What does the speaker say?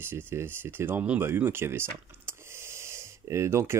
C'était dans mon bahut qui avait ça. Et donc